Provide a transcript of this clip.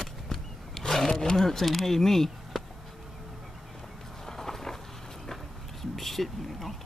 I'm saying, hey, me. Some shit.